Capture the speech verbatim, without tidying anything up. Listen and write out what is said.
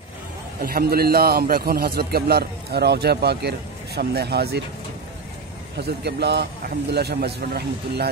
আলহামদুলিল্লাহ, আমরা এখন হযরত কেবলার রওজা পাকের সামনে হাজির। হযরত কেবলা আহমদুল্লাহ শাহ মাইজভান্ডারী রহমতুল্লাহ।